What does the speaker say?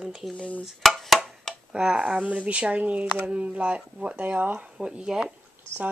17 things. Right, I'm going to be showing you them, like what they are, what you get. So.